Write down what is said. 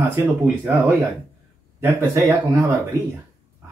Haciendo publicidad, oigan, ya empecé ya con esa barbería.